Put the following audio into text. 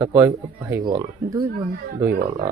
কয় ভাই বোন? দুই বোন। দুই বোন।